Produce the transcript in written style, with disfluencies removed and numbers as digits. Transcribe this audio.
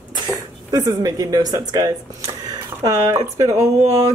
This is making no sense, guys. It's been a long